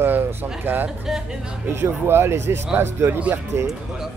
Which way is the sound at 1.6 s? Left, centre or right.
Right.